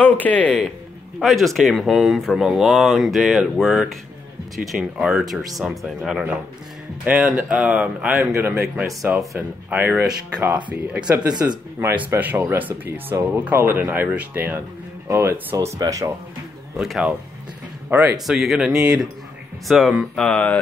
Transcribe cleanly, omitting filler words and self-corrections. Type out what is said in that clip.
Okay, I just came home from a long day at work teaching art or something, I don't know. And I'm gonna make myself an Irish coffee, except this is my special recipe, so we'll call it an Irish Dan. Oh, it's so special. Look how. All right, so you're gonna need some